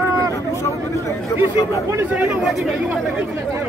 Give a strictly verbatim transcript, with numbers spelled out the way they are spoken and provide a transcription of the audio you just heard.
Isi polisi ino working you.